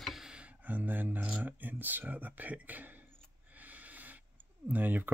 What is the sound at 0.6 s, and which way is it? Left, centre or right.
Speech, right.